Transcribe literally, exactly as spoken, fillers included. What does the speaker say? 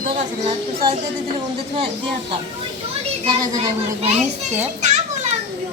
দরকার ছিল না, একটু চার্জ দিয়ে দিলে বন্ধ দিয়ে হারতাম জায়গায় জায়গায় মনে নিচ্ছে।